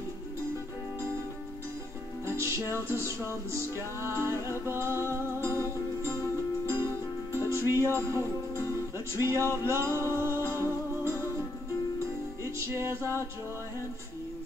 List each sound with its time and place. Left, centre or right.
2.2 s music: right
7.3 s music: right
12.5 s music: right